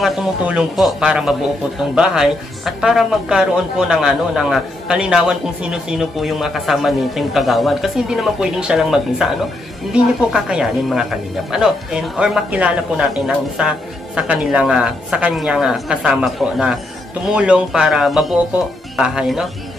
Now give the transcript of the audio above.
Tumutulong po para mabuo po itong bahay at para magkaroon po ng kalinawan kung sino-sino po yung mga kasama ni Team Kagawad, kasi hindi naman pwedeng siya lang mag-isa, ano? Hindi niyo po kakayanin, mga kalingap, ano? And or makilala po natin ang isa sa kanyang kasama po na tumulong para mabuo po bahay, no?